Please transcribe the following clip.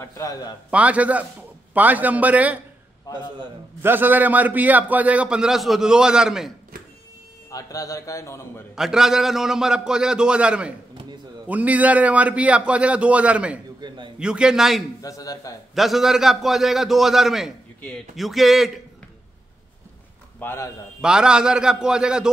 18,000। 5,000, 5 number है, 10,000 MRP है, आपको आ जाएगा 1500, 2,000 में। 18,000 का है, 9 नंबर है। 18,000 का 9 नंबर आपको आ जाएगा 2,000 में। 19,000 MRP है, आपको आ जाएगा 2,000 में। UK 9। 10,000 का है। 10,000 का आपको आ जाएगा 2,000 में। UK 8। UK 8। 12,000। 12,000 का आपको आ जाएगा।